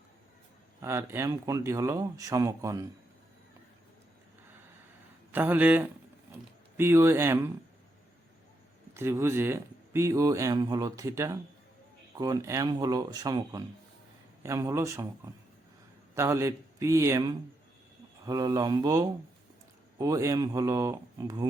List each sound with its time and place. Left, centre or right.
0.8 s speech: centre
5.3 s speech: centre
9.0 s speech: centre
16.1 s speech: centre